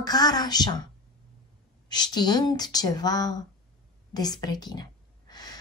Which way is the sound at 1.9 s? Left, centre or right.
Centre.